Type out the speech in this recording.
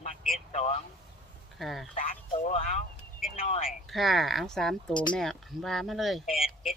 มัก 72 ค่ะ สามตัวเอาเล็กน้อย ค่ะ เอาสามตัวแม่ว่ามาเลย 8 7